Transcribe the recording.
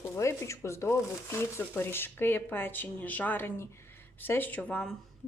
Випічку, здобу, піцу, пиріжки печені, жарені, все, що вам